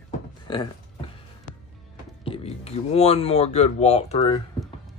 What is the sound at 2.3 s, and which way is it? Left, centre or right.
Speech, centre.